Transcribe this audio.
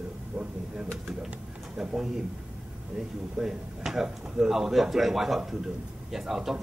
Appoint him, have a state government. Appoint him, and then he will go and help her to go I will talk to the wife. apply Court to the Yes, I'll talk.